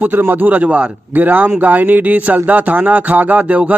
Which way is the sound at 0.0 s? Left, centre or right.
Right.